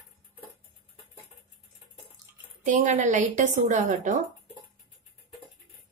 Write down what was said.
தேங்காய் எண்ணெய் லைட்டாக சூடாகட்டும்.